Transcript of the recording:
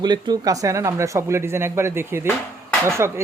একটু কাছে আনেন, আমরা সবগুলো ডিজাইন একবারে দেখিয়ে দিই দর্শক।